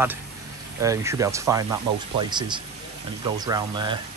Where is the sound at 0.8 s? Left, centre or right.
Centre.